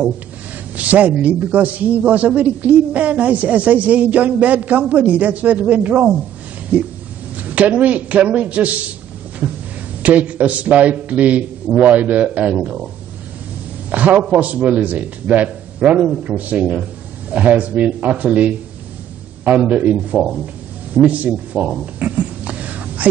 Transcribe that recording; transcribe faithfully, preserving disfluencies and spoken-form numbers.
Sadly, because he was a very clean man. I, as I say, he joined bad company. That's what went wrong. He, Can we, can we just take a slightly wider angle? How possible is it that Ranil Wickremesinghe has been utterly underinformed, misinformed?